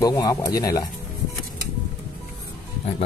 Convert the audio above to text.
Bốn con ốc ở dưới này lại. Bà